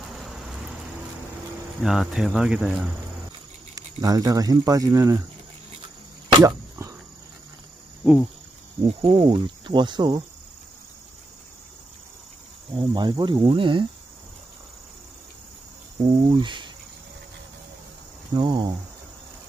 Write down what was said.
야, 대박이다, 야. 날다가 힘 빠지면은, 야! 오, 오호, 또 왔어. 말벌이 오네. 오이씨. 야.